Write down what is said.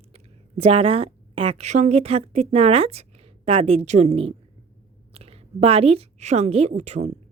যারা একসঙ্গে থাকতে নারাজ তাদের জন্যে। বাড়ির সঙ্গে উঠোন।